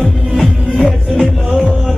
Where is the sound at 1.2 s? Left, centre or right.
Centre.